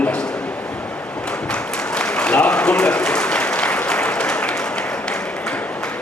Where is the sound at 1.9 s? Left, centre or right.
Centre.